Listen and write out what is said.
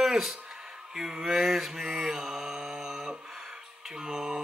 You raise me up to more.